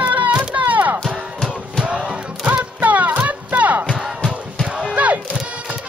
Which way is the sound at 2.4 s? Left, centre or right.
Right.